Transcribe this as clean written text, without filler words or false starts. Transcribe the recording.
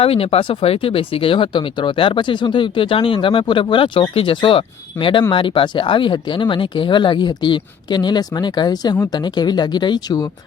આવીને પાછો ફરીથી બેસી ગયો હતો. મિત્રો, ત્યાર પછી શું થયું તે જાણીને તમે પૂરેપૂરા ચોંકી જશો. મેડમ મારી પાસે આવી હતી અને મને કહેવા લાગી હતી કે નિલેશ મને કહે છે, હું તને કેવી લાગી રહી છું?